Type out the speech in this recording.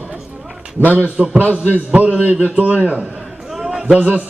Наместо празни зборови и ветувања, да